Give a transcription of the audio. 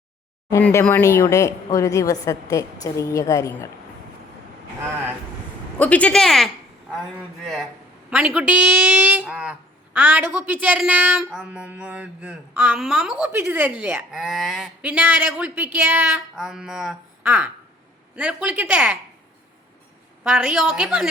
എന്റെ മണിയുടെ ഒരു ദിവസത്തെ ചെറിയ കാര്യങ്ങൾ. കുപ്പിച്ചിട്ടേ മണിക്കുട്ടി, ആട് കുപ്പിച്ചേരണം. അമ്മാമ്മ കുപ്പിച്ചു തരില്ല, പിന്നെ ആരാ കുളിപ്പിക്ക? ആ, എന്നാ കുളിക്കട്ടെ. പറയ, ഓക്കെ പറഞ്ഞു.